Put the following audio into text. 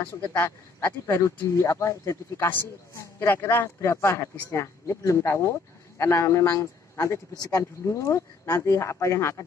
Langsung kita tadi baru di identifikasi kira-kira berapa habisnya. Ini belum tahu karena memang nanti dibersihkan dulu, nanti apa yang akan.